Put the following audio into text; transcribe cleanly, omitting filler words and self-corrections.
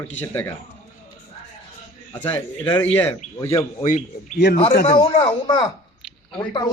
কিসের টাকা? আচ্ছা, এটা ইয়ে ওই যে ওই ইয়ের লোকটা দেন। আরে না, ও না, ও না, ওটা।